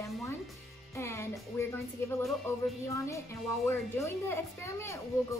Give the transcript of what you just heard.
M1, and we're going to give a little overview on it. And while we're doing the experiment, we'll go